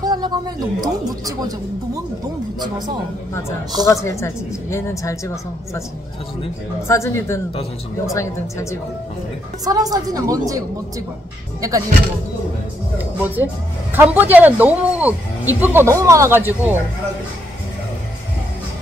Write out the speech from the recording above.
찍어달라고 하면 너무, 너무 못 찍어, 너무, 너무 못 찍어서. 맞아. 너가 제일 잘 찍지. 얘는 잘 찍어서 사진. 사진을? 사진이든 나 사진. 영상이든 잘 찍어. 아, 그래? 사람 사진은 못 찍어요. 약간 이런 거. 뭐지? 캄보디아는 너무 이쁜 거 너무 많아가지고.